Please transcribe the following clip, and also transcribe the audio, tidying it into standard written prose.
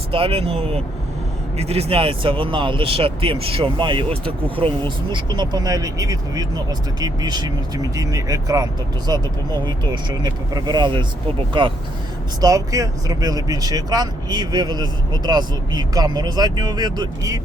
Стайлінгову. Відрізняється вона лише тим, що має ось таку хромову смужку на панелі і, відповідно, ось такий більший мультимедійний екран. Тобто за допомогою того, що вони поприбирали по боках вставки, зробили більший екран і вивели одразу і камеру заднього виду, і